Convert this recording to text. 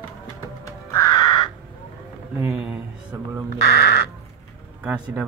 Nih, sebelum dikasih.